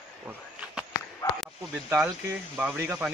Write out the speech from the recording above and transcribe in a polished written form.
आपको बिद्दाल के बावड़ी का पानी।